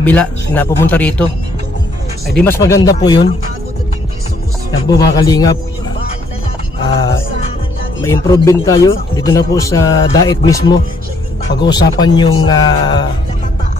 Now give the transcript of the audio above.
Kabila na pumunta rito. Ay di mas maganda po yun. Yan po mga kalingap. May improvement tayo dito na po sa Daet mismo. Pag-uusapan yung